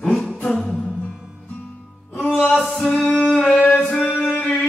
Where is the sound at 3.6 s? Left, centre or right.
Left.